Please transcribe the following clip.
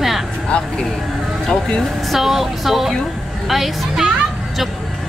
Okay. Tokyo? So Tokyo? I speak.